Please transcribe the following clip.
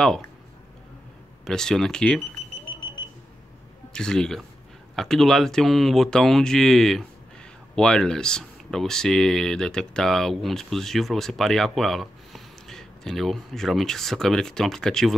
Ó, pressiona aqui, desliga. Aqui do lado tem um botão de wireless para você detectar algum dispositivo para você parear com ela, entendeu? Geralmente essa câmera aqui tem um aplicativo.